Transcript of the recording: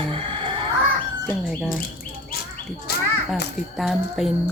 ၸိူင်ႉၼႆၵေႃႈ ฝากติดตามเป็น